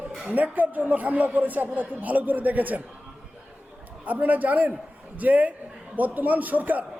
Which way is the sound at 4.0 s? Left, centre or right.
Right.